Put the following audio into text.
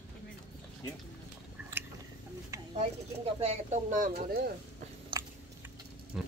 ไปสิกินกาแฟกับต้มน้ำเอาเด้อ